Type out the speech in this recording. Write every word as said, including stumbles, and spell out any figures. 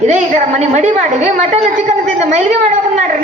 ಇದೇ ಈ ತರ ಮನೆ ಮಡಿ ಮಾಡಿವಿ, ಮಟನ್ ಚಿಕನ್ ತಿಂದು ಮೈಲ್ಗೆ ಮಾಡ್ಬೇಕಂತ ಮಾಡ್ರಿ.